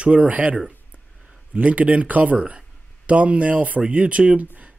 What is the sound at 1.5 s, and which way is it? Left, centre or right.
Speech, right.